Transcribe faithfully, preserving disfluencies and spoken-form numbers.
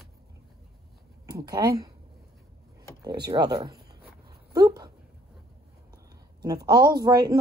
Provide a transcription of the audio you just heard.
Okay, there's your other loop. And if all's right in the